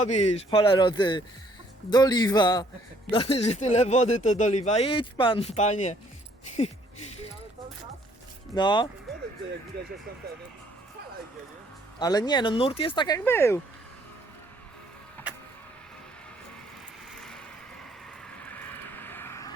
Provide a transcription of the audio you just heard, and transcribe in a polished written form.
Robisz, cholero ty? Doliwa. No, że tyle wody to doliwa. Idź pan, panie. No. Wodę tutaj jak widać, jak tam ten, jak fala idzie, nie? Ale nie, no nurt jest tak, jak był.